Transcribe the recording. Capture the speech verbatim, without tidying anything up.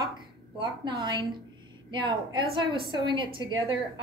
Block nine. Now, as I was sewing it together,